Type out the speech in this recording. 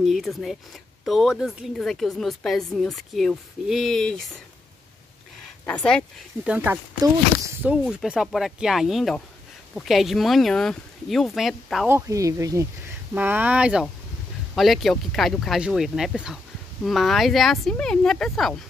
Bonitas, né? Todas lindas aqui os meus pezinhos que eu fiz. Tá certo? Então tá tudo sujo, pessoal, por aqui ainda, ó. Porque é de manhã e o vento tá horrível, gente. Mas, ó, olha aqui, ó, o que cai do cajueiro, né, pessoal? Mas é assim mesmo, né, pessoal?